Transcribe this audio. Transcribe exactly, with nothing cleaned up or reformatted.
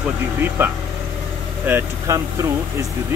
For the ripper uh, to come through as the.